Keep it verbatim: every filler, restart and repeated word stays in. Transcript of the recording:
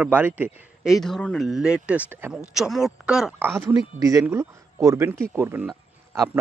বাড়িতে এই ধরনের লেটেস্ট এবং চমৎকার আধুনিক ডিজাইনগুলো করবেন কি করবেন না? আপনার।